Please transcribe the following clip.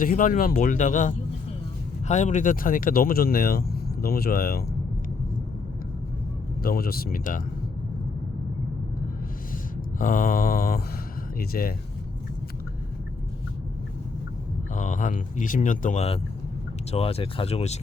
휘발유만 몰다가 하이브리드 타니까 너무 좋네요. 너무 좋아요. 너무 좋습니다. 이제 한 20년 동안 저와 제 가족을